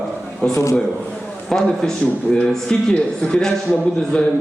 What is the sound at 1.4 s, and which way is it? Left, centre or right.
A man's voice, centre.